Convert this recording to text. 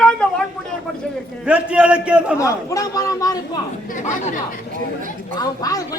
இந்த வாழ்ப்பொடி ஏற்பாடு செய்திருக்கேன். வெற்றி அழைக்கே மாமா. கூட போற மாதிரி இருப்பான். அவன் பாரு.